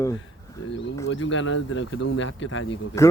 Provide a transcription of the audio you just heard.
어중간한 애들은 그 동네 학교 다니고.